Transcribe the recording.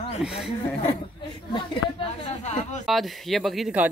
बाद ये बकरी दिखा।